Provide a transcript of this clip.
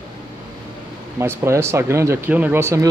Mas para essa grande aqui o negócio é meio